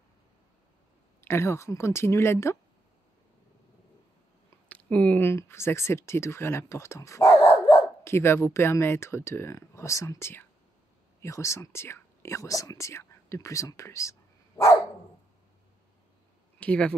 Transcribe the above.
Alors, on continue là-dedans? Ou vous acceptez d'ouvrir la porte en vous, qui va vous permettre de ressentir et ressentir et ressentir de plus en plus, qui va vous